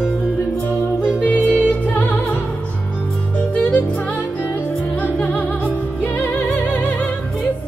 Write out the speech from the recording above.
The more when we touch, to the time that run out, yeah.